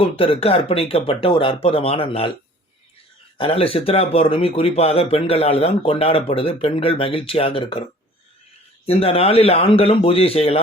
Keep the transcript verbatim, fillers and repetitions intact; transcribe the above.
குப்தருக்கு அர்ப்பணிக்கப்பட்ட ஒரு அற்புதமான நாள். அதனால் சித்ரா பௌர்ணமி குறிப்பாக பெண்களால் தான் கொண்டாடப்படுது. பெண்கள் மகிழ்ச்சியாக இருக்கணும். இந்த நாளில் ஆண்களும் பூஜை செய்யலாம்.